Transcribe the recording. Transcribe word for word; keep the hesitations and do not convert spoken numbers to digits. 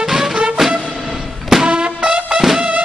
(no speech)